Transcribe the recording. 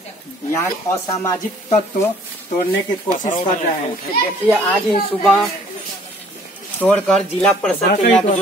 यहाँ असामाजिक तत्व तोड़ने की कोशिश कर रहे हैं। देखिए, आज ही सुबह तोड़कर जिला परिषद के यहाँ।